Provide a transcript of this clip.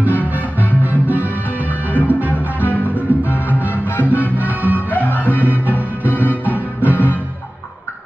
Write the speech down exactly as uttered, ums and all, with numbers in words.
(no speech)